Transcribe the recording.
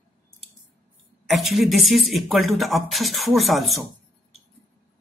Actually, this is equal to the upthrust force also.